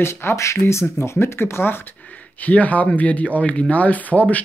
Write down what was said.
Ich abschließend noch mitgebracht. Hier haben wir die Original.